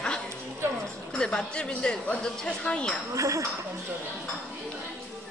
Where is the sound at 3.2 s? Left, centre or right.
Right.